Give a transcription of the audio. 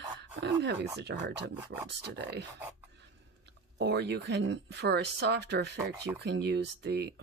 I'm having such a hard time with words today. Or you can, for a softer effect, you can use the